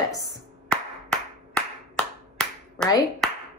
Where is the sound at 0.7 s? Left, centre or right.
Centre.